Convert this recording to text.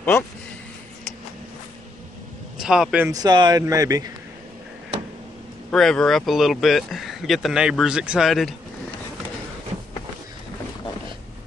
Well, let's hop inside, maybe. Rev her up a little bit, get the neighbors excited.